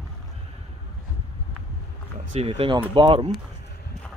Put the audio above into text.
Don't see anything on the bottom.